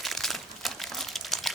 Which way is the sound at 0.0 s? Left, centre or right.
Centre.